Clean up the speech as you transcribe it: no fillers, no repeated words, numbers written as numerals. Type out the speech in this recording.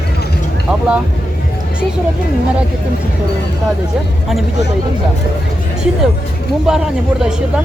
Abla, bir şey sorabilir miyim? Merak ettiğim için soruyorum sadece. Hani videodaydım da. Şimdi mumbar hani burada şırdan.